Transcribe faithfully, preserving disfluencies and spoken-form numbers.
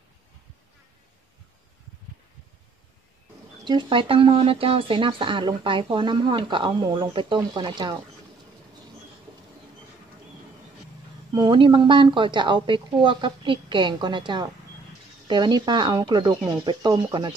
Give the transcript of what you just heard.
จุดไฟตั้งหม้อนะเจ้าใส่น้ำสะอาดลงไปพอน้ำร้อนก็เอาหมูลงไปต้มก่อนนะเจ้า หมูนี่บางบ้านก็จะเอาไปคั่วกับพริกแกงก่อนนะเจ้า แต่วันนี้ป้าเอากระดูกหมูไปต้มก่อนนะ